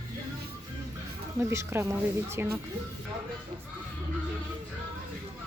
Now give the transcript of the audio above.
Ну, більш кремовий відтінок.